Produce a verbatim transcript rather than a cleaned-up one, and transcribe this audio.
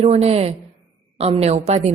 ને અમને ઉપાધિ.